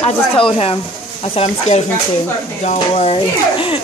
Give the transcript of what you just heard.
I just told him. I said, I'm scared of him too. Don't worry.